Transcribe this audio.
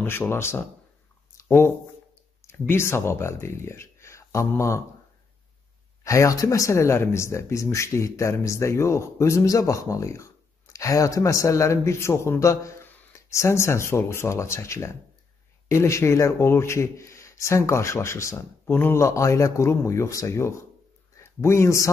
Olarsa, o bir savab əldə eləyər. Amma həyati məsələlərimizdə biz müştehidlərimizdə yox, özümüzə baxmalıyıq. Həyati məsələlərin bir çoxunda sənsən sorğu-suala çəkilən. Elə şeylər olur ki, sən qarşılaşırsan. Bununla ailə qurummu yoxsa yox? Bu insan